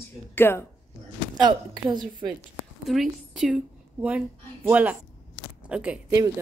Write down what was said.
Go. Oh, close the fridge. 3, 2, 1, voila. Okay, there we go.